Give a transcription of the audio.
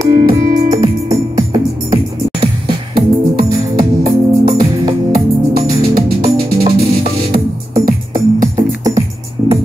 (no speech)